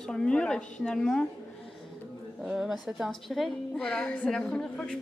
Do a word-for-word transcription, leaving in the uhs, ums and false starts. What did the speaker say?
Sur le mur, Voilà. Et puis finalement, euh, bah, ça t'a inspiré. Voilà, c'est la première fois que je